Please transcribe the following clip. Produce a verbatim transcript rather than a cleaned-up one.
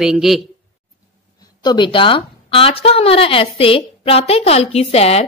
करेंगे। तो बेटा, आज का हमारा ऐसे प्रातःकाल की सैर।